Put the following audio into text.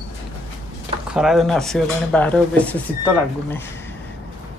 ଖରାଦିନ ଆସିଗଲାଣି, ବାହାରେ ବେଶୀ ଶୀତ ଲାଗୁନି।